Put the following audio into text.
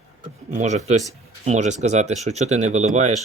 Може, хтось може сказати, що чого ти не виливаєш.